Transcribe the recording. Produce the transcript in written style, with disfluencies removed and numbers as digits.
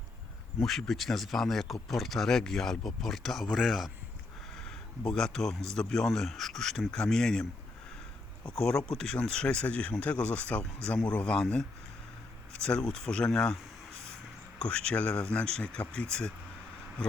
Musi być nazwany jako Porta Regia albo Porta Aurea, bogato zdobiony sztucznym kamieniem. Około roku 1610 został zamurowany w celu utworzenia w kościele wewnętrznej kaplicy.